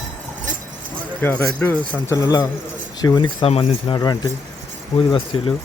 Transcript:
ఇక రెడ్ సంచులలో శివునికి సంబంధించినటువంటి ఊది బస్తీలు.